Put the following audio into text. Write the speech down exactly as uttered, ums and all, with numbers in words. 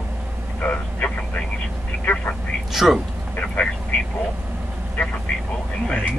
It does different things to different people. True. It affects people, different people in many